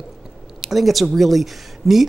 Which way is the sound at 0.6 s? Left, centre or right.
Centre.